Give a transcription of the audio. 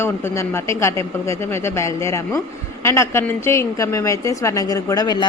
ఉంటుందన్నమాట. ఇంకా ఆ టెంపుల్కి అయితే మేమైతే బయలుదేరాము. అండ్ అక్కడ నుంచి ఇంకా మేమైతే స్వర్ణగిరికి కూడా వెళ్ళాలి.